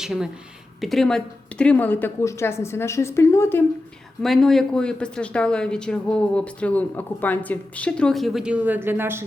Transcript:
Підтримали також учасницю нашої спільноти, майно якої постраждало від чергового обстрілу окупантів. Ще трохи виділили для наших.